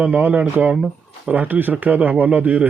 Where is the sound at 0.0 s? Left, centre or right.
Right.